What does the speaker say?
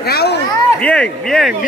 Bien, bien, bien.